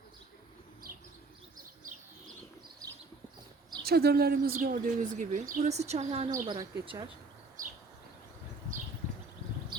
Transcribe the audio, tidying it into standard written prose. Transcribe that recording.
Çadırlarımız gördüğünüz gibi. Burası çayhane olarak geçer.